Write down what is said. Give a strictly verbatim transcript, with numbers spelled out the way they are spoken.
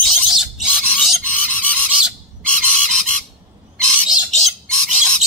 (no speech)